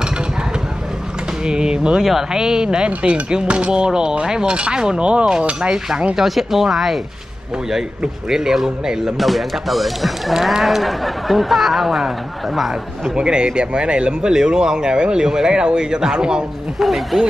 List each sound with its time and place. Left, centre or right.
1.4 s speech: centre
5.5 s cutlery: right
6.1 s speech: centre
8.3 s speech: centre
9.2 s speech: centre
13.1 s speech: centre
16.8 s speech: centre